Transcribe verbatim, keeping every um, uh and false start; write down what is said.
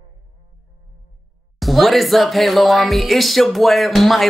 What is up, Halo Army? It's your boy, Milo.